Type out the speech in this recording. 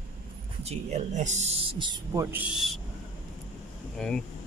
GLS Sports. Ayan.